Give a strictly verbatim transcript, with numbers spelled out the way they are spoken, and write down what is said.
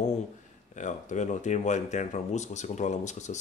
É, ó, tá vendo? Tem memória interna para música, você controla a música no seu.